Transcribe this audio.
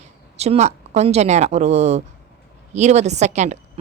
சும்மா கொஞ்ச நேரம் ஒரு 20 செகண்ட்.